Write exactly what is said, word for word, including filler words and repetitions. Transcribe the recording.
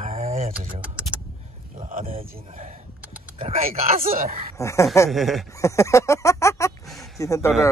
哎呀，这肉老带劲了，赶快嘎死！今天到这儿。